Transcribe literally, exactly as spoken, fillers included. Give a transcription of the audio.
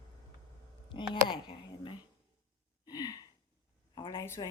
ง่ายๆค่ะ เห็นไหม เอาอะไรสวย